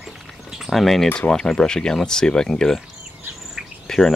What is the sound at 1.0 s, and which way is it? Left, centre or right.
Speech, left.